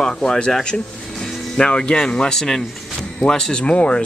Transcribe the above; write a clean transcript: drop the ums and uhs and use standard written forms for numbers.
Clockwise action. Now again, lessening less is more.